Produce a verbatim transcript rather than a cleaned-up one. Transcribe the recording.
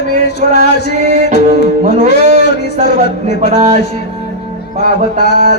परमेश्वराशी म्हणून सर्वज्ञपणाशी पावता.